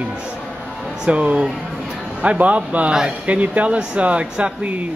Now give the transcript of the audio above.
So, hi Bob, Hi. Can you tell us exactly